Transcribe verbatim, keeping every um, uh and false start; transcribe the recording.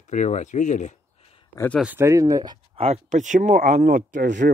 Привать, видели? Это старинное. А почему оно живо?